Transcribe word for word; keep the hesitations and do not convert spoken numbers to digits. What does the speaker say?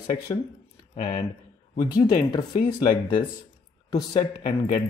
Section, and we give the interface like this to set and get.